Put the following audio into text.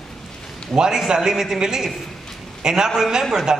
What is that limiting belief? And I remember that.